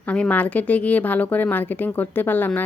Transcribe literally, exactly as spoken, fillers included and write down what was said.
আমি মার্কেটে গিয়ে ভালো করে মার্কেটিং করতে পারলাম না।